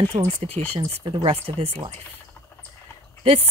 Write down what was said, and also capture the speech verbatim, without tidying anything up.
Mental institutions for the rest of his life. This